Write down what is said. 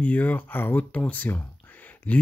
À haute tension.